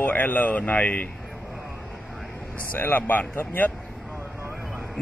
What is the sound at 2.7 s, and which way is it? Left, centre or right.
Speech, left.